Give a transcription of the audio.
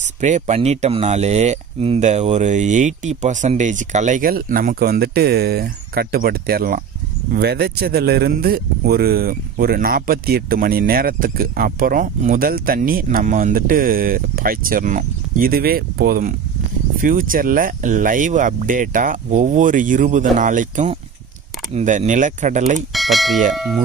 Spray பண்ணிட்டோம்னாலே இந்த ஒரு 80% களைகள் நமக்கு வந்துட்டு கட்டுப்படுத்திடலாம். விதைச்சதுலேருந்து ஒரு 48 மணி நேரத்துக்கு அப்புறம் முதல் தண்ணி நம்ம வந்துட்டு பாய்ச்சிடணும். இதுவே போதும். ஃப்யூச்சரில் லைவ் அப்டேட்டாக ஒவ்வொரு 20 நாளைக்கும் இந்த நிலக்கடலை பற்றிய